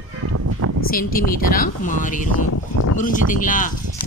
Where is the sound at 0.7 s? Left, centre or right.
Left.